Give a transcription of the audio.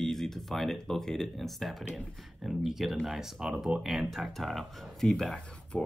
Easy to find it, locate it, and snap it in. And you get a nice audible and tactile feedback for